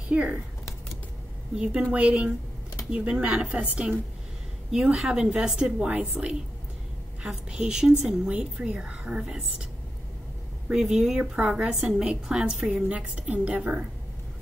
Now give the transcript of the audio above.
Here. You've been waiting. You've been manifesting. You have invested wisely. Have patience and wait for your harvest. Review your progress and make plans for your next endeavor.